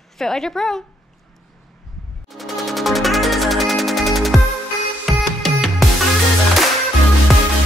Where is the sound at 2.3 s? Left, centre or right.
Centre.